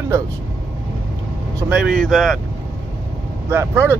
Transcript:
Windows. So maybe that prototype.